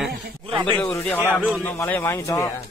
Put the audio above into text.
நண்பர்களே, ஒரு வழியா வலை வாங்க வந்தோம், வலையை வாங்கிட்டோம்.